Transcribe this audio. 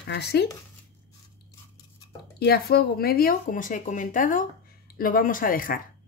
Así. Y a fuego medio, como os he comentado, lo vamos a dejar.